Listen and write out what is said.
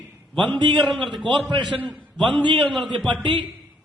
വന്ധീകരണം നടത്തി, കോർപ്പറേഷൻ വന്ധീകരണം നടത്തിയ പട്ടി.